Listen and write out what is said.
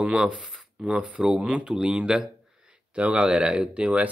Uma flor muito linda. Então, galera, eu tenho essa.